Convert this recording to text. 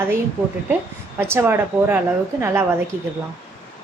அதையும் போட்டுட்டு பச்சை வாடை போகிற அளவுக்கு நல்லா வதக்கிக்கிடலாம்.